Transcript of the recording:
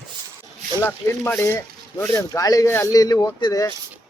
ಎಲ್ಲ ಕ್ಲೀನ್ ಮಾಡಿ ನೋಡ್ರಿ, ಅದು ಗಾಳಿಗೆ ಅಲ್ಲಿ ಇಲ್ಲಿ ಹೋಗ್ತಿದೆ.